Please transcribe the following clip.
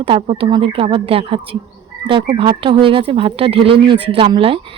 তারপর তোমাদেরকে আবার দেখাচ্ছি। দেখো ভাতটা হয়ে গেছে, ভাতটা ঢেলে নিয়েছি গামলায়।